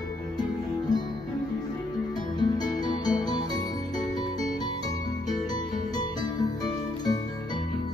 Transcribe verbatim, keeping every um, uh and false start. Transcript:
(no speech)